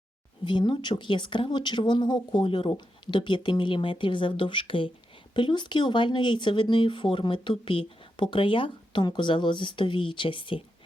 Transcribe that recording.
Віночок яскраво-червоного кольору до 5 мм завдовжки. Пелюстки овально-яйцевидної форми, тупі, по краях тонкозалозисто-війчасті.